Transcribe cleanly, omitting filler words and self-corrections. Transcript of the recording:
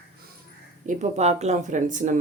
இப்போ பார்க்கலாம் ஃப்ரெண்ட்ஸ். நம்ம.